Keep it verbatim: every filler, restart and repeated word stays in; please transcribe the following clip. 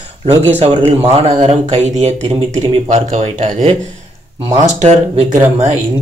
லோகேஷ் அவர்கள் மாநகரம் கைதியை திரும்பி திரும்பி பார்க்க வைத்தாரு. மாஸ்டர் விக்ரம.